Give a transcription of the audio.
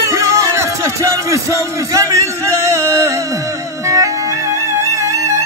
Yox, çəkər misal qəm ildən.